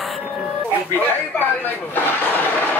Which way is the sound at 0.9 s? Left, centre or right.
Left.